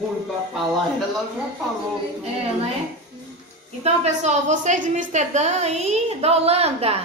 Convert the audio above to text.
Ruim para falar, ela já falou tudo. É, né? Então, pessoal, vocês de Amsterdã e da Holanda.